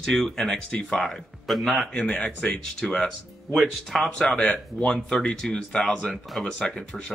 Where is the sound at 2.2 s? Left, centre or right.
Left.